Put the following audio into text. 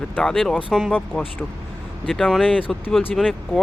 তাদের অসম্ভব কষ্ট, যেটা মানে সত্যি বলছি মানে।